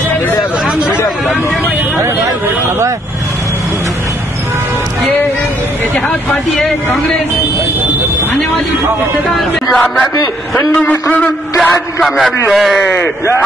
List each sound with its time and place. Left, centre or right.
9.3 s music: centre
10.7 s a man's voice: left
11.5 s a man's voice: centre